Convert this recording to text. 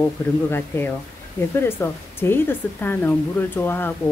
그런 것 같아요. 예, 그래서 제이드 스타는 물을 좋아하고.